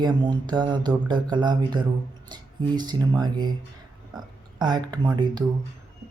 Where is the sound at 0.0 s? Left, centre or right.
Centre.